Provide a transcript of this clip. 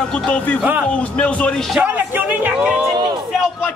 Tô vivo com os meus orixás. Olha que eu nem acredito em céu, pode.